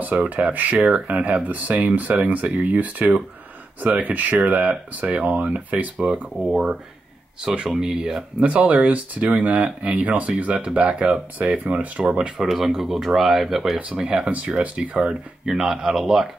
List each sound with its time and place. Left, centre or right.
0.0 s speech: right
6.4 s speech: centre
11.3 s speech: right
12.0 s speech: centre
12.4 s speech: centre
13.9 s speech: centre
15.0 s speech: centre